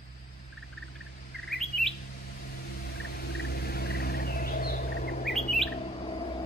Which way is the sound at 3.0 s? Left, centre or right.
Left.